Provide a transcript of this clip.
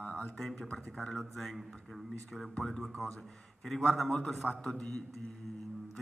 Al tempio a praticare lo zen, perché mischio un po' le due cose, che riguarda molto il fatto di